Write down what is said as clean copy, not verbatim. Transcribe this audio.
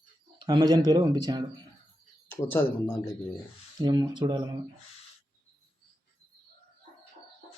Amazon పేలో పంపించాడు. వచ్చాది మన దాంట్లోకి. ఏమో చూడాలి మనం.